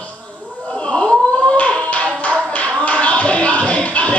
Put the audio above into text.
I can't.